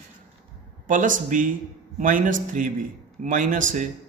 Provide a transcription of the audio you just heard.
Plus b minus 3b minus.